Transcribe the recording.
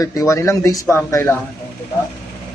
31. Ilang days pa ang kailangan, oh, diba?